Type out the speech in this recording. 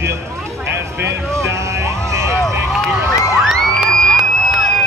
Has been dynamic here.